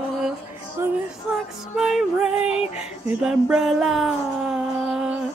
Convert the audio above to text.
Let me flex my brain with umbrella.